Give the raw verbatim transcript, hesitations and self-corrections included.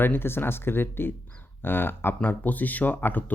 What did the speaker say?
নিতেছেন আজকের রেটটি আপনার পঁচিশশো আটাত্তর।